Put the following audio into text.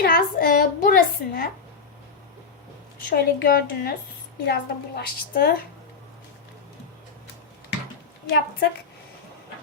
Biraz burasını şöyle gördünüz. Biraz da bulaştı. Yaptık.